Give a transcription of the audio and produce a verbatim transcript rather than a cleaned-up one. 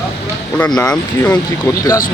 ওনার নাম কি এবং কি করতে? বিকাশ।